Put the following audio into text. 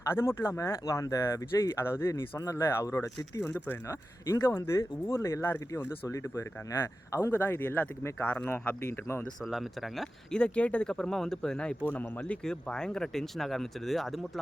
அது மட்டும் இல்லாமல் அந்த விஜய், அதாவது நீ சொன்னல அவரோட சித்தி வந்து பார்த்தீங்கன்னா இங்கே வந்து ஊரில் எல்லாருக்கிட்டையும் வந்து சொல்லிட்டு போயிருக்காங்க. அவங்க தான் இது எல்லாத்துக்குமே காரணம் அப்படின்ற மாதிரி வந்து சொல்ல ஆரம்பிச்சுறாங்க. இதை கேட்டதுக்கப்புறமா வந்து பார்த்தீங்கன்னா இப்போ நம்ம மல்லிக்கு பயங்கர டென்ஷன் ஆக ஆரம்பிச்சிருது. அது மட்டும்.